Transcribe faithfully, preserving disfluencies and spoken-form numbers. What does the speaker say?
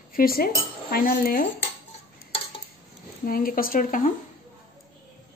फिर से final layer लगाएंगे कस्टर्ड का हम।